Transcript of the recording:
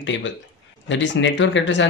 Table. That is network address.